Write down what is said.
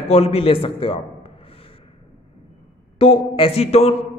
Alcohol भी ले सकते हो आप। तो एसीटोन,